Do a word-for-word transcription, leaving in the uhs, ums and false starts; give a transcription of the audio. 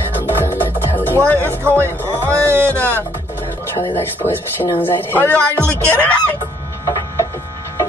I'm gonna tell you. What is going on? Charlie likes boys, but she knows I'd hit. Are you actually kidding me?